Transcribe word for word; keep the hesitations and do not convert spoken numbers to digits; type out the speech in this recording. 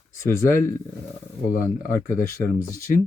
Sözel olan arkadaşlarımız için.